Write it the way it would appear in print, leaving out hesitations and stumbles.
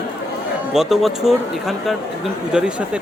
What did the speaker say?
গত বছর এখানকার একজন পূজারীর সাথে।